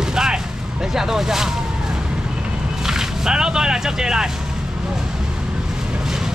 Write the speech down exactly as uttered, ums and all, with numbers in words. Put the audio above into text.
来，等一下，等我一下啊。来，老大来接一个来。